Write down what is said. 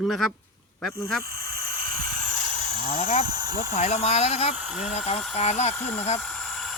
นะครับ แป๊บนึงครับ เอาละครับรถไถเรามาแล้วนะครับนี่เรากำลังการลากขึ้นนะครับ